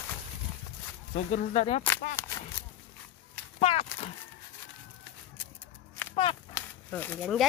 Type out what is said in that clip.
Sugod na niya. Pak. Pak. Pak. Yan guys.